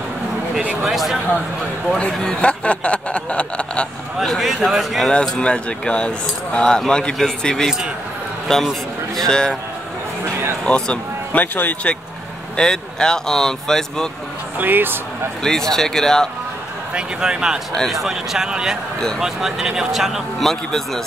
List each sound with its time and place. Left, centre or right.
0.8 s a man's voice: centre
2.0 s speech: centre
4.2 s a man's voice: centre
5.1 s speech: centre
10.6 s speech: centre
11.3 s speech: left
12.5 s speech: centre
14.6 s speech: right
15.4 s speech: centre
16.9 s a man's voice: centre